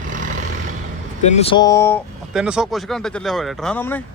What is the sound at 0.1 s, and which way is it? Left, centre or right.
Vehicle, right.